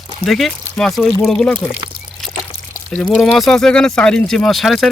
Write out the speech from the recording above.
দেখি মাছ ওই বড়গুলো কই, এই যে বড় মাছ আছে এখানে 4 ইঞ্চি মাছ, 4.5।